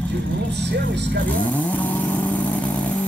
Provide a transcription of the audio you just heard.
De Luciano Scariot.